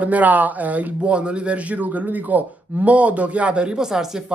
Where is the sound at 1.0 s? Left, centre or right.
Right.